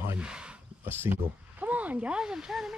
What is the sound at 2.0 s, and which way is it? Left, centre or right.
Speech, right.